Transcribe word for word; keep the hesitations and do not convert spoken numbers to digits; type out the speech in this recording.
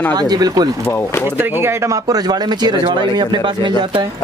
हाँ जी बिल्कुल। वाह। इस तरीके के आइटम आपको रजवाड़े में चाहिए, रजवाड़े में अपने पास मिल जाता है।